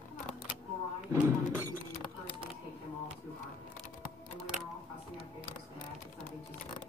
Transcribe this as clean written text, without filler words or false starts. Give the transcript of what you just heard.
Mariah is going to personally take them all to Arctic. And we are all crossing our fingers that it's nothing too serious.